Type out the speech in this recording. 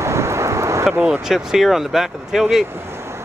A couple little chips here on the back of the tailgate.